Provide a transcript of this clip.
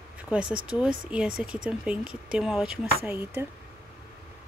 Ficou essas duas e essa aqui também, que tem uma ótima saída.